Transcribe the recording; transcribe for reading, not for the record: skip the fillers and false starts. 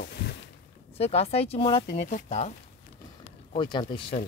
それか朝一もらって寝とった？こいちゃんと一緒に。